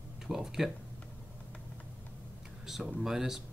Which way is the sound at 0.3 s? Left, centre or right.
Centre.